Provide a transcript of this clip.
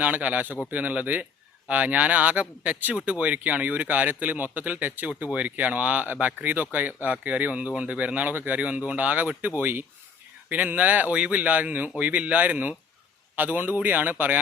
കലാശക്കൊട്ട് എന്നുള്ളത്. ഞാൻ ആകെ ടച്ച് വിട്ടു പോയിരിക്കുകയാണ് ഈ ഒരു കാര്യത്തിൽ, മൊത്തത്തിൽ ടച്ച് വിട്ടു പോയിരിക്കുകയാണ്. ആ ബക്രീദൊക്കെ കയറി വന്നതുകൊണ്ട്, പെരുന്നാളൊക്കെ കയറി വന്നതുകൊണ്ട് ആകെ വിട്ടുപോയി. പിന്നെ ഇന്നലെ ഒഴിവില്ലായിരുന്നു. അതുകൊണ്ടുകൂടിയാണ് പറയാൻ.